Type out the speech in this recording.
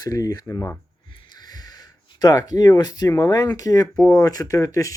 Селі їх нема. Так, і ось ці маленькі по 4000.